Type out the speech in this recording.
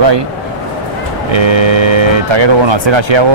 Bai. Eta gero, bueno, atzeraxeago.